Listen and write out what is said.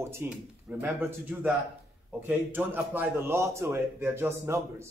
14. Remember to do that, okay? Don't apply the law to it. They're just numbers.